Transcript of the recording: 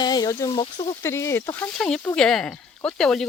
요즘 목수국들이 또 한창 예쁘게 꽃대 올리고.